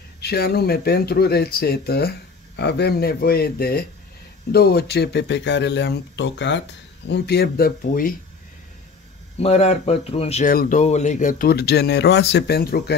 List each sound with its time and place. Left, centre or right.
0.2 s speech: left
9.4 s speech: left